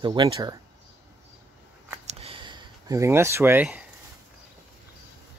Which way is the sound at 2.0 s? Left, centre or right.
Right.